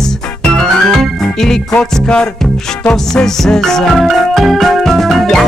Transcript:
Ili kockar što se zeza. Ja.